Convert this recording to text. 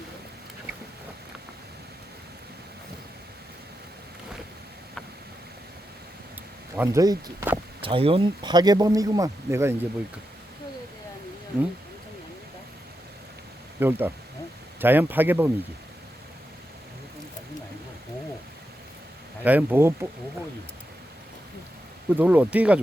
완전히 자연 파괴범이구만. 내가 이제 보니까. 수억에 대한 인연이 응? 엄청납니다. 여기다. 자연 파괴범이지. 자연 보호. 보호인. 그 돌을 어떻게 가지고?